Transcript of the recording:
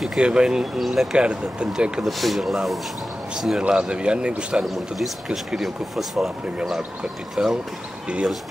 Fiquei bem na carta, tanto é que depois lá os senhores lá da Viana nem gostaram muito disso, porque eles queriam que eu fosse falar primeiro lá com o capitão, e eles.